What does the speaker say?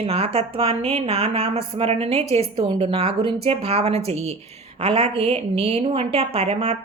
నా తత్వాన్నే, నా నామస్మరణనే చేస్తూ ఉండు, నా గురించే భావన చెయ్యి. అలాగే నేను అంటే ఆ పరమాత్మ.